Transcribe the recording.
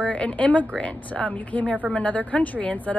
An immigrant, you came here from another country and set